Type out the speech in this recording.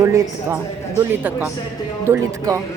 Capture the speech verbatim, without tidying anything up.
До літака, до літака, до літка.